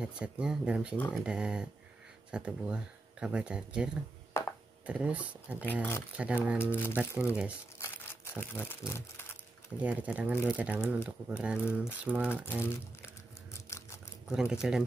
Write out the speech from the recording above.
Headsetnya dalam sini ada satu buah kabel charger, terus ada cadangan batnya nih guys, softboardnya. Jadi ada cadangan, dua cadangan untuk ukuran small and ukuran kecil dan